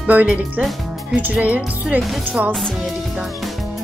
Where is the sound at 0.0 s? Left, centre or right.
Right.